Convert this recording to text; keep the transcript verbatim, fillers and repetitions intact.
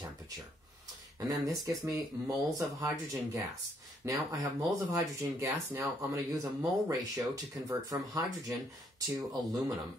Temperature. And then this gives me moles of hydrogen gas. Now I have moles of hydrogen gas. Now I'm going to use a mole ratio to convert from hydrogen to aluminum.